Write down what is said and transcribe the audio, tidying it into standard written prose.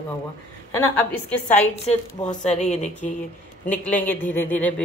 हुआ है ना। अब इसके साइड से बहुत सारे ये देखिए ये निकलेंगे धीरे धीरे।